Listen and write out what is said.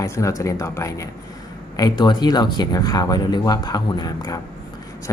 ซึ่งเราจะเรียนต่อไปเนี่ย ไอตัวที่เราเขียนคาไว้เราเรียกว่าพหุนามครับ